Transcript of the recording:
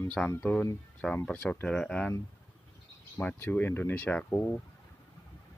Santun, salam persaudaraan, maju Indonesiaku.